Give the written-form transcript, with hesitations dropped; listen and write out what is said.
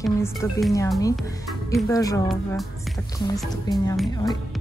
Takimi zdobieniami i beżowy z takimi zdobieniami. Oj.